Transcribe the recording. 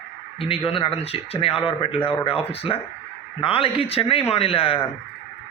இன்றைக்கி வந்து நடந்துச்சு சென்னை ஆழ்வார்பேட்டையில் அவருடைய ஆஃபீஸில். நாளைக்கு சென்னை மாநில.